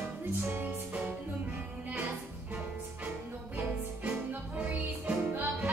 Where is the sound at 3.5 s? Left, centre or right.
Right.